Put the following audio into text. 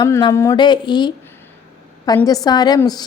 നമ്മുടെ ഈ പഞ്ചസാര.